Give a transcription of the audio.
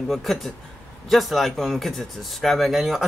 Just like when we consider subscribe again.